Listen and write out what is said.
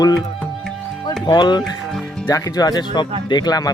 ফুল ফল যা কিছু আছে সব দেখলাম।